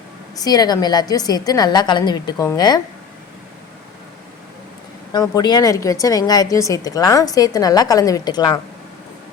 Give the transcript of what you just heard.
சீரகம் எல்லாத்தையும் சேர்த்து நல்லா கலந்து விட்டுக்கோங்க. நம்ம பொடியாக நறுக்கி வச்ச வெங்காயத்தையும் சேர்த்துக்கலாம். சேர்த்து நல்லா கலந்து விட்டுக்கலாம்.